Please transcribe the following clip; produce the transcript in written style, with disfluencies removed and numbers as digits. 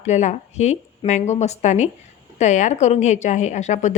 आपल्याला ही मँगो मस्तानी तयार करून घ्यायची आहे. अशा पद्धतीने.